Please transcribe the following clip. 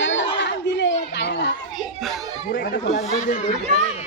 দিলে।